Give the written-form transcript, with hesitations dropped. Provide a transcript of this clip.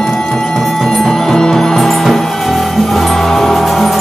(no speech)